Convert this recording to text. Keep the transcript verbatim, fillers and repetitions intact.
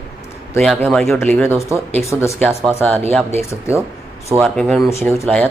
तो यहाँ पे हमारी जो डिलीवरी है दोस्तों एक सौ दस के आसपास आ रही है, आप देख सकते हो। सौ R P M में मशीन को चलाया।